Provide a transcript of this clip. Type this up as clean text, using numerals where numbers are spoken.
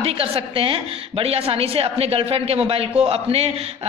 भी कर सकते हैं बड़ी आसानी से अपने गर्लफ्रेंड के मोबाइल को अपने